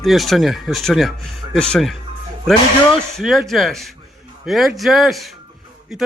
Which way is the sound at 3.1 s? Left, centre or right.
Centre.